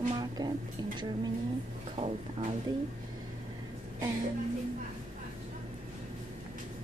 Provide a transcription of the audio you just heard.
Market in Germany called Aldi, and.